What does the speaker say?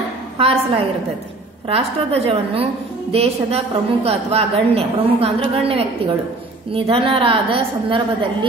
ಹಾರಿಸಲಾಗಿರ್ತೈತಿ. ರಾಷ್ಟ್ರಧ್ವಜವನ್ನು ದೇಶದ ಪ್ರಮುಖ ಅಥವಾ ಗಣ್ಯ, ಪ್ರಮುಖ ಅಂದ್ರೆ ಗಣ್ಯ ವ್ಯಕ್ತಿಗಳು ನಿಧನರಾದ ಸಂದರ್ಭದಲ್ಲಿ.